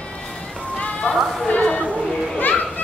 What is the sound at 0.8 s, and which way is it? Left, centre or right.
Music, left.